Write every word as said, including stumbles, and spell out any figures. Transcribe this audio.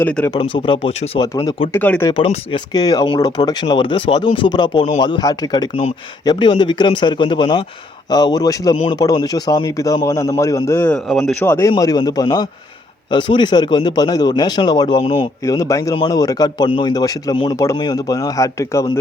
திரைப்படம் சூப்பராக போச்சு. ஸோ அது வந்து கொட்டுக்காளி திரைப்படம் எஸ்கே அவங்களோட ப்ரொடக்ஷனில் வருது. ஸோ அதுவும் சூப்பராக போகணும், அதுவும் ஹேட்ரிக் அடிக்கணும். எப்படி வந்து விக்ரம் சாருக்கு வந்து பார்த்தா ஒரு வருஷத்தில் மூணு படம் வந்துச்சோ, சாமி, பிதாமகன் அந்த மாதிரி வந்து வந்துச்சோ, அதே மாதிரி வந்து பார்த்தா சூரி சாருக்கு வந்து பார்த்தீங்கன்னா இது ஒரு நேஷனல் அவார்டு வாங்கணும், இது வந்து பயங்கரமான ஒரு ரெக்கார்ட் பண்ணணும், இந்த வருஷத்தில் மூணு படமே வந்து பார்த்தீங்கன்னா ஹேட்ரிக்காக வந்து.